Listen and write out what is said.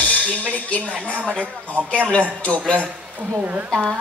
กินไม่ได้กินหันหน้ามาเลยหอมแก้มเลยจูบเลย โอ้โหตา